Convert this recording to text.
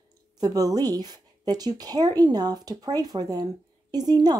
The belief that you care enough to pray for them is enough.